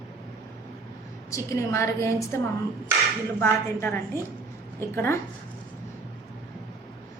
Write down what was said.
Chicken ఈ మాదిరిగా వేయించితే మా వీళ్ళు బాగా తింటారండి ఇక్కడ.